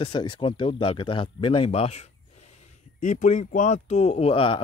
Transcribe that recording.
Esse conteúdo d'água, que tá bem lá embaixo. E por enquanto